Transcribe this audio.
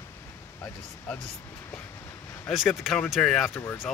I just got the commentary afterwards.